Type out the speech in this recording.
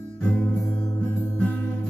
(no speech)